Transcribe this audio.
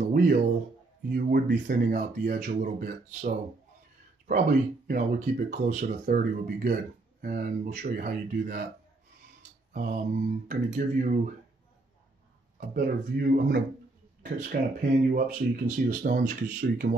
The wheel, you would be thinning out the edge a little bit. So it's probably, you know, we'll keep it closer to 30 would be good. And we'll show you how you do that. I'm going to give you a better view. I'm going to just kind of pan you up so you can see the stones, so you can